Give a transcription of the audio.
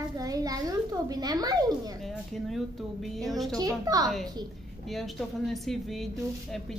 E lá no YouTube, né, mãe? É, aqui no YouTube. E eu estou TikTok. E eu estou fazendo esse vídeo,